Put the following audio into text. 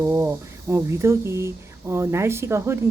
위덕이 날씨가 흐린.